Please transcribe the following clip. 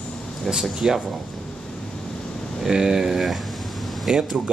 Essa aqui é a válvula. Entra o